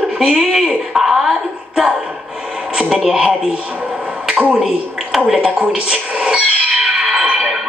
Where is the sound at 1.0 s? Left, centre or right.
Centre.